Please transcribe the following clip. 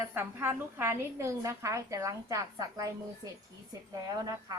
สัมภาษณ์ลูกค้านิดนึงนะคะจะหลังจากสักลายมือเศรษฐีเสร็จแล้วนะคะ